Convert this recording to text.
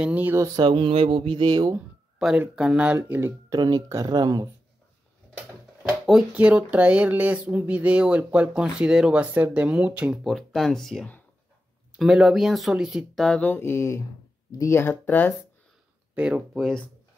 Bienvenidos a un nuevo video para el canal Electrónica Ramos. Hoy quiero traerles un video el cual considero va a ser de mucha importancia. Me lo habían solicitado días atrás, pero pues